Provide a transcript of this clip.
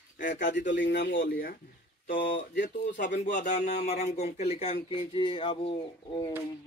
Kaji do ling nam oliya. To jehetu saben bu adana marang gomke leka ki chi abu.